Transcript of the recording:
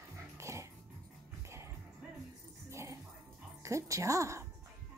Get it. Get it. Get it. Good job.